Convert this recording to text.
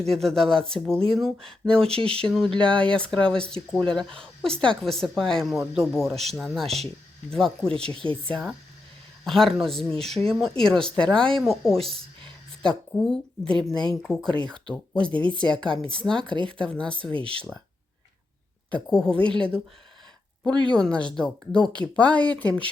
Сюди додала цибулину неочищену для яскравості кольора. Ось так висипаємо до борошна наші два курячих яйця, гарно змішуємо і розтираємо ось в таку дрібненьку крихту. Ось дивіться, яка міцна крихта в нас вийшла. Такого вигляду. Бульйон наш докипає, тим